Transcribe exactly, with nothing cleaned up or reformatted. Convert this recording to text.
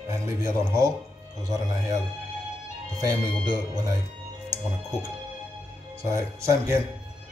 And leave the other one whole, because I don't know how the family will do it when they want to cook. So same again.